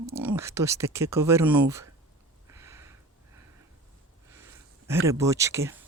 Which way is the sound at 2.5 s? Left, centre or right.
Centre.